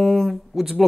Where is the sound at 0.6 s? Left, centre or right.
Centre.